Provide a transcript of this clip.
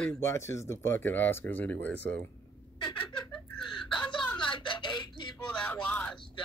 Watches the fucking Oscars anyway, so. That's why I'm like the 8 people that watch.